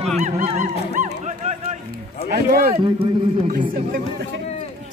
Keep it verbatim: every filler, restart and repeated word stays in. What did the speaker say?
Idol! thirty-three seconds.